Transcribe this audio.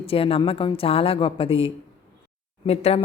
ఇచ్చే నమ్మకం చాలా గొప్పది. మిత్రమా.